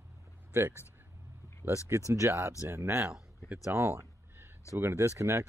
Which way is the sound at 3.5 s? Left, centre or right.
Right.